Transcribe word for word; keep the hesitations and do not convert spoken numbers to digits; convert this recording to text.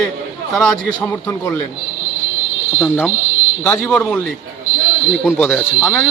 তারা আজকে সমর্থন করলেন। আপনার নাম? গাজীবর মল্লিক। আপনি কোন পদে আছেন? আমি একজন।